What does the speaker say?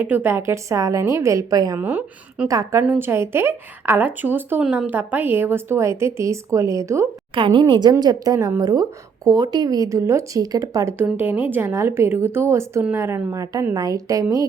2 packets చాలని వెళ్ళిపోయాము. ఇంకా అక్కడి నుంచి అయితే అలా చూస్తూ ఉన్నాం తప్ప ఏ వస్తువు అయితే తీసుకోలేదు. కానీ నిజం చెప్తే నమ్మరు, కోటి వీధుల్లో చీకటి పడుతుంటేనే జనాలు పెరుగుతూ వస్తున్నారనమాట. నైట్ టైమే.